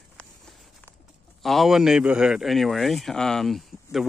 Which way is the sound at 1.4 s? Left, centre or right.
Centre.